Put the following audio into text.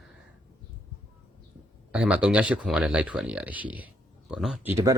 အဲ့ဒီမှာ38ခွန်ကလည်းလိုက်ထွက်နေရတယ်ရှိတယ်ပေါ့နော်။ဒီတစ်ပတ်။